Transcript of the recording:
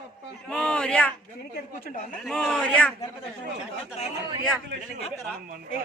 Morya. Morya.